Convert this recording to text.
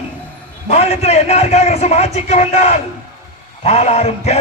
மாநிலத்தில் என்ஆர் காங்கிரசும் ஆட்சிக்கு வந்தால் பாலாறும்.